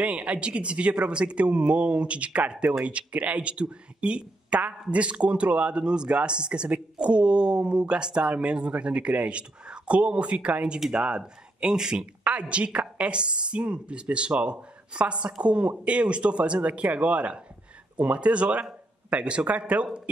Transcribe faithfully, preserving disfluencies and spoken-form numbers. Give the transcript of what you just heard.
Bem, a dica desse vídeo é para você que tem um monte de cartão aí de crédito e tá descontrolado nos gastos, quer saber como gastar menos no cartão de crédito, como ficar endividado. Enfim, a dica é simples, pessoal. Faça como eu estou fazendo aqui agora. Uma tesoura, pega o seu cartão.